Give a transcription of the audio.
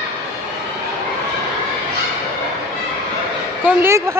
Kom Luc, we gaan.